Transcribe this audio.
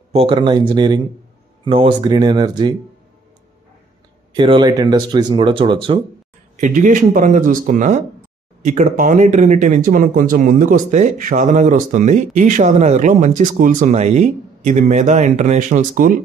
Pokarna engineering, Novus green energy, Aerolite industries కూడా చూడొచ్చు. Education పరంగా చూసుకున్నా ఇక్కడ పావని ట్రినిటీ నుంచి మనం కొంచెం ముందుకు వస్తే షాద్నగర్ వస్తుంది. ఈ షాద్నగర్ లో మంచి స్కూల్స్ ఉన్నాయి. ఇది మేధా ఇంటర్నేషనల్ స్కూల్.